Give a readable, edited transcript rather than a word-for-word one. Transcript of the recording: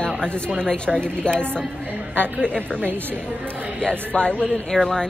I just want to make sure I give you guys some accurate information. Yes, FlyWithLow airline